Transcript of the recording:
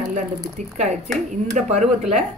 நல்லா அந்த இப்படி திக்காயிடுச்சு. இந்த பருவத்தில்.